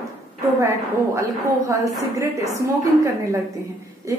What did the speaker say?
Tobacco, alcohol, cigarette smoking करने लगते हैं।